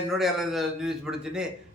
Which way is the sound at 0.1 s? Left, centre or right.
Centre.